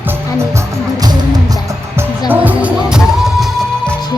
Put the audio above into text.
आणि भरपूर महिला जमा झाल्या आहेत.